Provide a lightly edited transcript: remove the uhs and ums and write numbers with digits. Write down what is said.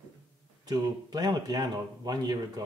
To play on the piano 1 year ago.